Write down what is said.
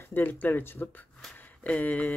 Delikler açılıp.